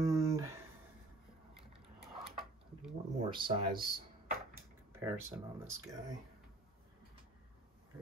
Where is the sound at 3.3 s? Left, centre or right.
Centre.